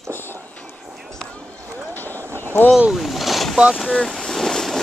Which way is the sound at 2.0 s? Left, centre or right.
Left.